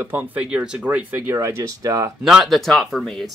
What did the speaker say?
Punk figure. It's a great figure. I just, not the top for me. It's